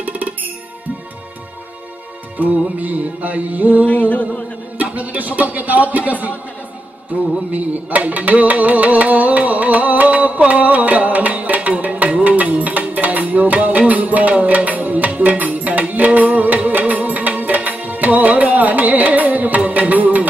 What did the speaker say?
তুমি আইয়ো, আপনাদেরকে সকলকে দাওয়াত দিতেছি, তুমি আইয়ো পরাণে বন্ধু, আইয়ো বাউল বাড়ি, তুমি আইয়ো পরাণের বন্ধু।